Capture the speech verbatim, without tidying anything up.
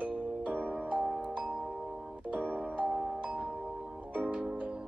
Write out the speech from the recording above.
(no speech)